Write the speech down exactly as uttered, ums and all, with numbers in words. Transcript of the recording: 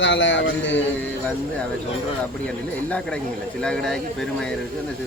அதால வந்து வந்து அவர் சொல்றது அப்படி இல்லை, எல்லா கடைக்கும் இல்லை. சில கடைக்கு பெருமை இருக்குது. அந்த.